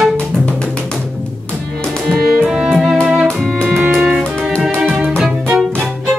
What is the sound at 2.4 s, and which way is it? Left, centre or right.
Music, centre.